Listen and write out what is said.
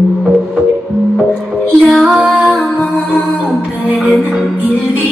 L'homme en peine, il vit.